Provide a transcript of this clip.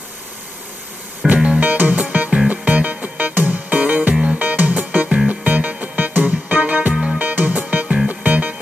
(no speech)